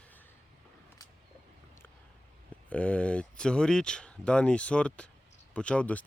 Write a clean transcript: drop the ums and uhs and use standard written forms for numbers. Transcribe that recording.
Цьогоріч даний сорт почав